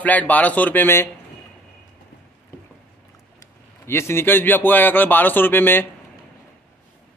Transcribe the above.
Flat 1200 रुपये में। ये स्नीकर्स भी आपको आएगा 1200 रुपये में।